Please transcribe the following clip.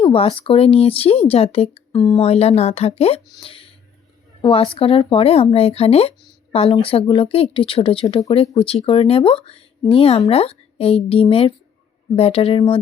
Wash করে নিয়েছি যাতে ময়লা না থাকে। ওয়াশ করার পরে আমরা এখানে পালং শাকগুলোকে একটু ছোট ছোট করে কুচি করে নেব। নিয়ে আমরা এই ডিমের ব্যাটারের মধ্যে।